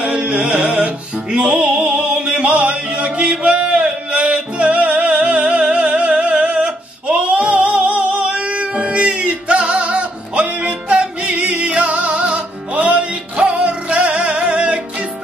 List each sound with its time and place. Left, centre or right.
0.0 s music: right